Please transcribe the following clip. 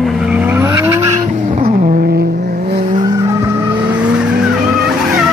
(no speech)